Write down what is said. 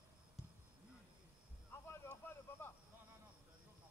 Envoie-le, envoie-le, Baba. Non, non, non.